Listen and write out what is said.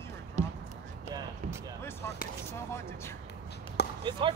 You were dropping, right? Yeah. But it's hard. It's so hard to. It's hard.